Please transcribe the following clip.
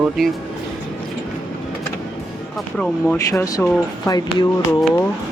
Ka-promo siya. So, €5.